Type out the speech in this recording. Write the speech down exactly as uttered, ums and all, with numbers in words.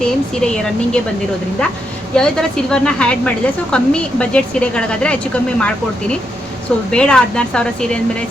Same ಸೀರೆ ರನ್ನಿಂಗೇ ಬಂದಿರೋದ್ರಿಂದ ಯಾವುದೇ ಥರ ಸಿಲ್ವರ್ನ ಆ್ಯಡ್ ಮಾಡಿಲ್ಲ. ಸೊ ಕಮ್ಮಿ ಬಜೆಟ್ ಸೀರೆಗಳಿಗಾದರೆ ಹೆಚ್ಚು ಕಮ್ಮಿ ಮಾಡ್ಕೊಡ್ತೀನಿ. ಸೊ ಬೇಡ, ಹದಿನಾರು ಸಾವಿರ ಸೀರೆ ಅಂದಮೇಲೆ.